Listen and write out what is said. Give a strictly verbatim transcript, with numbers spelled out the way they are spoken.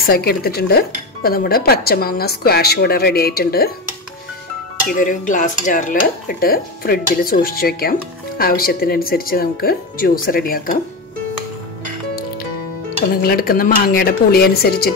ആക്കി എടുത്തിട്ടുണ്ട്. അപ്പോൾ നമ്മുടെ പച്ചമാങ്ങ സ്ക്വാഷ് ഇവിടെ റെഡി ആയിട്ടുണ്ട്. ഇതൊരു ഗ്ലാസ് ജാറിൽ ഇട്ട് ഫ്രിഡ്ജിൽ സൂക്ഷിച്ച് വെക്കാം. ആവശ്യത്തിനനുസരിച്ച് നമുക്ക് ജ്യൂസ് റെഡിയാക്കാം. അപ്പോൾ നിങ്ങളെടുക്കുന്ന മാങ്ങയുടെ പുളി അനുസരിച്ചിട്ട്.